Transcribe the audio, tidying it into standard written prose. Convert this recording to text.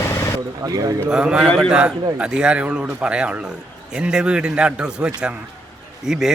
ബഹുമാനപ്പെട്ട അധികാരികളോട് പറയാനുള്ളത്, എന്റെ വീടിന്റെ അഡ്രസ്സ് വെച്ചാണ് ഈ.